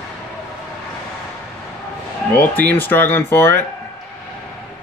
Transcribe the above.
Both teams struggling for it.